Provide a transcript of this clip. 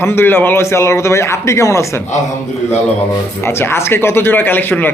আলহামদুলিল্লাহ ভালো আছি আল্লাহর মধ্যে। ভাই, আপনি কেমন আছেন? আলহামদুলিল্লাহ, আল্লাহ ভালো আছে। আচ্ছা, আজকে কত জোড়া কালেকশন?